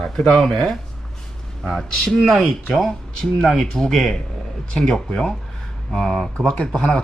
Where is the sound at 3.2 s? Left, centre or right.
Centre.